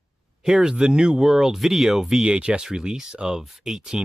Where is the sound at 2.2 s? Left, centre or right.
Right.